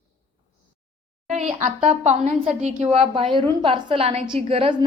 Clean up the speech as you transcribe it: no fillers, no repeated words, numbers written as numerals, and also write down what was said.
आता पाहुण्यांसाठी किंवा बाहेरून पार्सल आणायची गरज.